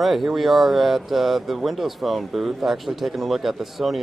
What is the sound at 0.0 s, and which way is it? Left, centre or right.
Speech, centre.